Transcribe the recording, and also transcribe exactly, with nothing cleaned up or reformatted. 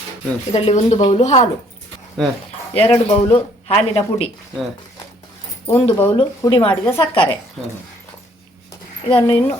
ಇದರಲ್ಲಿ ಒಂದು ಬೌಲು ಹಾಲು, ಎರಡು ಬೌಲು ಹಾಲಿನ ಪುಡಿ, ಒಂದು ಬೌಲು ಪುಡಿ ಮಾಡಿದ ಸಕ್ಕರೆ. ಇದನ್ನು ಇನ್ನು.